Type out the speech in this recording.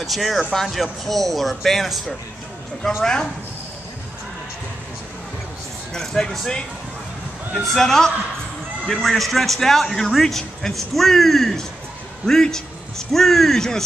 A chair or find you a pole or a banister. So come around. You're gonna take a seat, get set up, get where you're stretched out. You're gonna reach and squeeze. Reach, squeeze. You wanna